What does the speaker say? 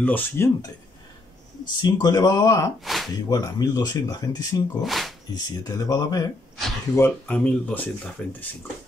Lo siguiente, 5 elevado a A es igual a 1225 y 7 elevado a B es igual a 1225.